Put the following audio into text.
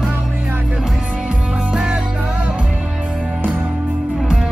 Around me, I could be seen if I stand up.